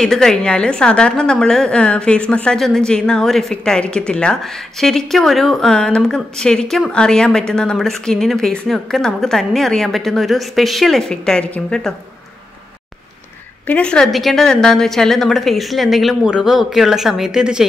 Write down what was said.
ചെയ്ത് കഴിഞ്ഞാൽ സാധാരണ നമ്മൾ ഫേസ് മസാജ് ഒന്നും ചെയ്യുന്ന ആ ഒരു എഫക്റ്റ് ആയിരിക്കത്തില്ല. ശരിക്കും ഒരു നമുക്ക് ശരിക്കും അറിയാൻ പറ്റുന്ന നമ്മുടെ സ്കിന്നിനും ഫേസിനും ഒക്കെ നമുക്ക് തന്നെ അറിയാൻ പറ്റുന്ന ഒരു സ്പെഷ്യൽ എഫക്റ്റ് ആയിരിക്കും കേട്ടോ. പിന്നെ ശ്രദ്ധിക്കേണ്ടത് എന്താണെന്ന് വെച്ചാൽ നമ്മുടെ ഫേസിൽ എന്തെങ്കിലും മുറിവോ ഒക്കെയുള്ള സമയത്ത് ഇത്